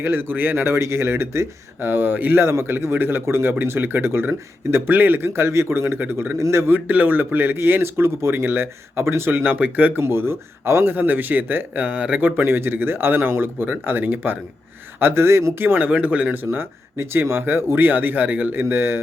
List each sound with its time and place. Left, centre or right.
0.0 s speech: right
6.3 s speech: right
6.7 s a man's voice: right
10.0 s speech: right
10.9 s a man's voice: right
15.8 s a man's voice: right
16.3 s speech: right